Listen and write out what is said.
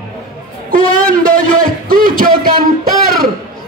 Cuando yo escucho cantar.